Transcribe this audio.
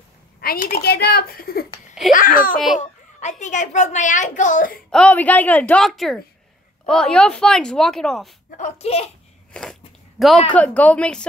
I need to get up. You okay? I think I broke my ankle. Oh, we gotta get a doctor. Oh, you're fine. Just walk it off. Okay. Go cook. Go make some.